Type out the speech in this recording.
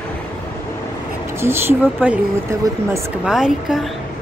Птичьего полета. Вот Москва-река.